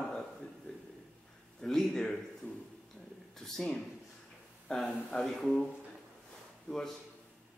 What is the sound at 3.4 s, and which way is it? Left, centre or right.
Speech, centre.